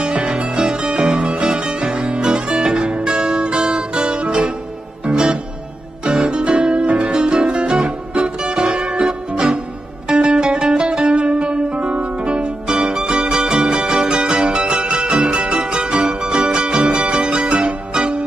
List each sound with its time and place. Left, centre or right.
0.0 s music: right